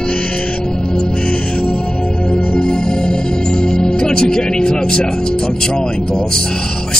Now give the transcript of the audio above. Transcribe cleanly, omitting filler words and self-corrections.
Can't you get any closer? I'm trying, boss. I